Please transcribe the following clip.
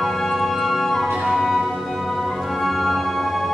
(no speech)